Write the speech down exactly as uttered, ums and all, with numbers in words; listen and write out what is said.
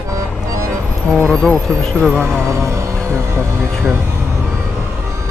O arada otobüsü de ben aradan şey yaparım, geçerim.